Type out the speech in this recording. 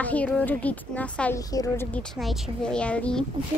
Na sali chirurgicznej ci wyjęli.